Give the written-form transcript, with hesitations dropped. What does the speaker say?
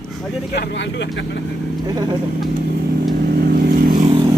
Maju dikit. Malu ada orang.